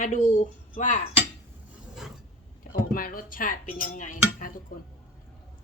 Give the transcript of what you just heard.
มาดูว่า จะออกมารสชาติเป็นยังไงนะคะทุกคน